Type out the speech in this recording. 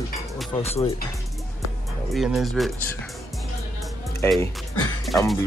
What's up, sweet? We in this bitch. Hey, I'm gonna be.